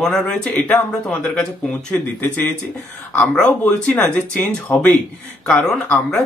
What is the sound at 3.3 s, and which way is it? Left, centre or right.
Speech, centre.